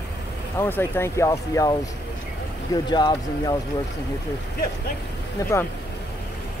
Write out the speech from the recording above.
I want to say thank y'all for y'all's good jobs and y'all's works in here too. Yes, thank you. No problem.